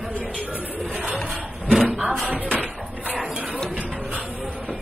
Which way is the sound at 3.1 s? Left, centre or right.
Centre.